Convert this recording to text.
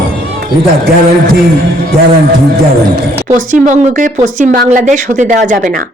এটা guarantee, guarantee, guarantee. পশ্চিমবঙ্গকে পশ্চিম বাংলাদেশ হতে দেওয়া যাবে না।